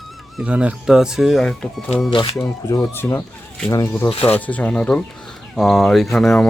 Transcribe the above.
এখানে একটা আছে, আর একটা কোথাও যাচ্ছে আমি খুঁজে পাচ্ছি না। এখানে কোথাও একটা আছে চায়না ডল। আর এখানে আমার।